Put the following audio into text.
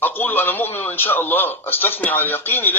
أقول أنا مؤمن إن شاء الله، أستثني على اليقين.